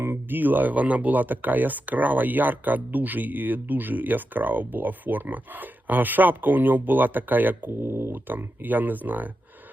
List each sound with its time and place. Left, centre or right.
0.0 s speech: right
7.7 s speech: right
8.1 s speech: right